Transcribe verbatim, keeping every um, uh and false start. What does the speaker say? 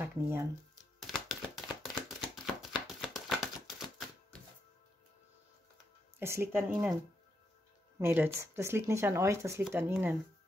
Stagnieren. Es liegt an Ihnen, Mädels. Das liegt nicht an euch, das liegt an Ihnen.